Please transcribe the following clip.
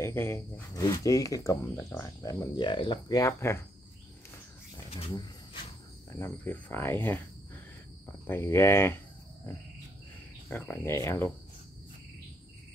Cái vị trí cái cùm đó các bạn, để mình dễ lắp ráp ha. Nắm phía phải ha, tay ga rất là nhẹ luôn.